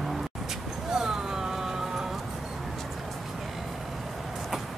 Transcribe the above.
Aww. It's okay.